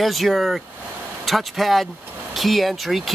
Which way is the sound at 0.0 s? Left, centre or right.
Centre.